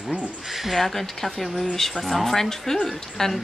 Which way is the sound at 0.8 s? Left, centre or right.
Centre.